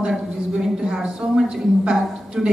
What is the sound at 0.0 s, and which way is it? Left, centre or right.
A woman's voice, centre.